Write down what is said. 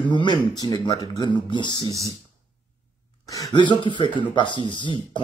Nou menm, ti nèg nwa tèt grenn, nou byen sezi. Rezon ki fè ke nou pa sezi.